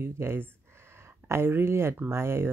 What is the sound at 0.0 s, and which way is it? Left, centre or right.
Speech, right.